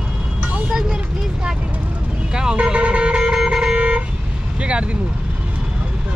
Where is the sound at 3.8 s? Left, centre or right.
Right.